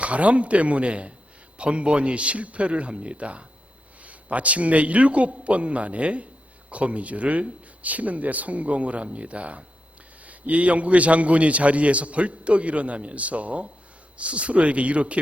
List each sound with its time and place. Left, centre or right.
0.0 s a man's voice: right